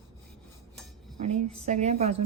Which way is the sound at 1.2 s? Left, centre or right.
Centre.